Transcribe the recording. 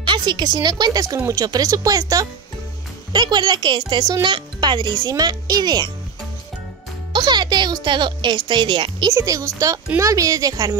Así que si no cuentas con mucho presupuesto, recuerda que esta es una padrísima idea. Ojalá te haya gustado esta idea y si te gustó, no olvides dejarme